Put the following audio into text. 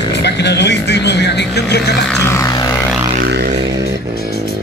La máquina 99, Alejandro Camacho.